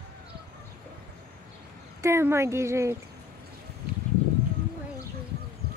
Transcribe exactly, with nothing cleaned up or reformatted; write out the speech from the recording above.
Te mãe de gente.